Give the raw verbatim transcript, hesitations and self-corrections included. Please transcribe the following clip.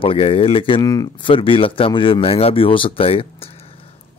पड़ गया ये, लेकिन फिर भी लगता है मुझे महंगा भी हो सकता है ये।